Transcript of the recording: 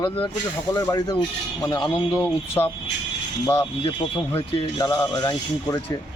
করছে সকলের বাড়িতে মানে আনন্দ উৎসব, বা যে প্রথম হয়েছে, যারা র্যাঙ্কিং করেছে।